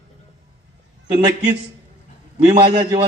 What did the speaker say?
तर नक्कीच मी माझ्या जीवात.